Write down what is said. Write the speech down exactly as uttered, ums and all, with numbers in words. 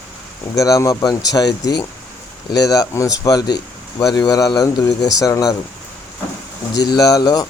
గ్రామ పంచాయతీ లేదా మున్సిపాలిటీ వారి వివరాలను ధృవీకరిస్తారన్నారు. జిల్లాలో.